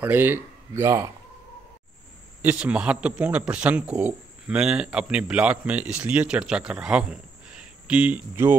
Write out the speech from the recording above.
पड़ेगा। इस महत्वपूर्ण प्रसंग को मैं अपने ब्लॉग में इसलिए चर्चा कर रहा हूँ कि जो।